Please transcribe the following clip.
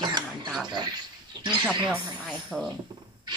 还蛮大的，因为小朋友很爱喝。